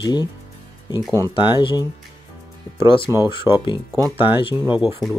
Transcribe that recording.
Em Contagem, próximo ao shopping Contagem. Logo ao fundo.